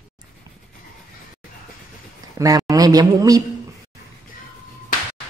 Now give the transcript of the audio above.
Làm ngay bé mũm mĩm.